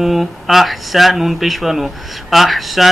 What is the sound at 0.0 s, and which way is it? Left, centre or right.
Speech, centre.